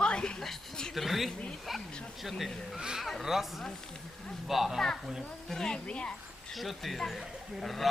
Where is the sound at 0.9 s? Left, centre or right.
Centre.